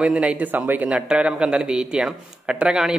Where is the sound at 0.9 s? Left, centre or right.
Right.